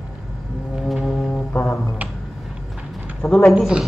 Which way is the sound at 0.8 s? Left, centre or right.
Centre.